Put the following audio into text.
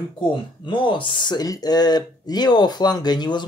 Но с левого фланга невозможно.